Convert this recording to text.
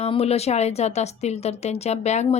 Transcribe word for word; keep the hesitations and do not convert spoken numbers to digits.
मुलं शाळेत जात असतील तर त्यांच्या बॅगमध्ये.